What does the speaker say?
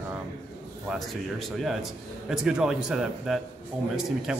The last 2 years. So yeah, it's a good draw. Like you said, that Ole Miss team, you can't.